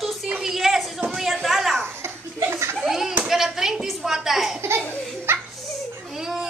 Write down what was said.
To CVS, it's only $1. Gonna drink this water.